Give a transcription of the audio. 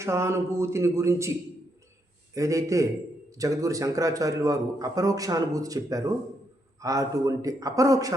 పరోక్షానుభూతిని గురించి ఏదైతే జగద్గురు శంకరాచార్యులు వారు అపరోక్షానుభూతి చెప్పారో అటువంటి అపరోక్ష.